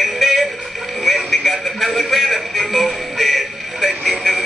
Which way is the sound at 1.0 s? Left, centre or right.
Centre.